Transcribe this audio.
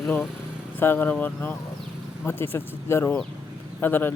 ಸಾಗರವನ್ನು ಮಥಿಸುತ್ತಿದ್ದರು. ಅದರಲ್ಲಿ.